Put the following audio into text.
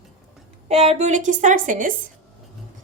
Eğer böyle keserseniz.